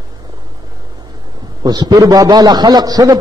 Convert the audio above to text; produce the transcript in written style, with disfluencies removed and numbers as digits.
اوس پیر بابا له خلق څه.